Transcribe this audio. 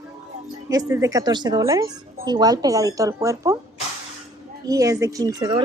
Este es de $14, igual pegadito al cuerpo. Y es de $15.